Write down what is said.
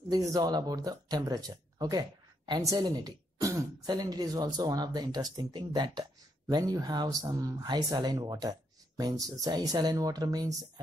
This is all about the temperature. Okay, and salinity. Salinity is also one of the interesting thing that when you have some high saline water, means high saline water means